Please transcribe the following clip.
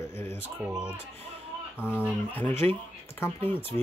It is called Energy, the company. It's